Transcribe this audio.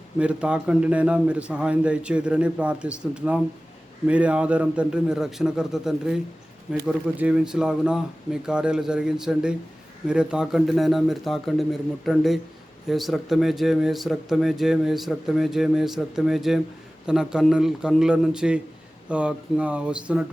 మీరు తాకండి నైనా, మీరు సహాయం దయచేదురని ప్రార్థిస్తుంటున్నాం. మీరే ఆధారం తండ్రి, మీరు రక్షణకర్త తండ్రి. మీ కొరకు జీవించలాగున మీ కార్యాలు జరిగించండి. మీరే తాకండి నైనా, మీరు తాకండి, మీరు ముట్టండి. ఏసు రక్తమే జయం, ఏసు రక్తమే జయం, ఏసు రక్తమే జయం, ఏసు రక్తమే జయం. తన కన్నుల నుంచి వస్తున్నటువంటి.